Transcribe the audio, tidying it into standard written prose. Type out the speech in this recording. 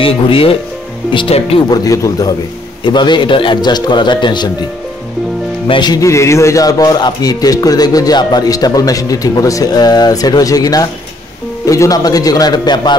ঘুরিয়ে স্টেপটি উপরের দিকে তুলতে হবে। এভাবে এটা অ্যাডজাস্ট করা যায় টেনশনটি। মেশিনটি রেডি হয়ে যাওয়ার পর আপনি টেস্ট করে দেখবেন যে আপনার স্টেপল মেশিনটি ঠিকমতো সেট হয়েছে কিনা। এই জন্য আপনাকে যে কোনো একটা পেপার।